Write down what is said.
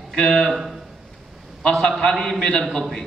Ke Pasar Tani Medan Kopi.